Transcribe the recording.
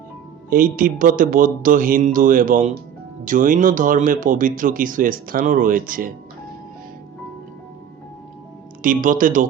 এই তিব্বতে বৌদ্ধ, হিন্দু এবং জৈন ধর্মে পবিত্র কিছু স্থানও রয়েছে। তিব্বতে।